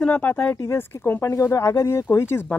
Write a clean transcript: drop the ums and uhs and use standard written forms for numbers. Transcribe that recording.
इतना पता है टीवीएस की कंपनी के मतलब अगर ये कोई चीज़।